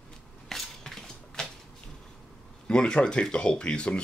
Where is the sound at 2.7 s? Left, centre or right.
Centre.